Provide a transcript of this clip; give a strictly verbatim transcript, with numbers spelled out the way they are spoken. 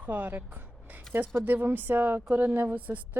Харик. Зараз подивимося кореневу систему.